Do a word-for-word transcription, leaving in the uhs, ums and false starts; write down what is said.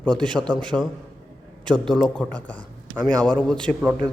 প্রতি শতাংশ চোদ্দ লক্ষ টাকা। আমি আবারও বলছি, প্লটের।